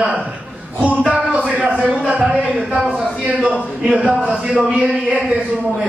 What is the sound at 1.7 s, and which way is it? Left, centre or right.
Speech, right.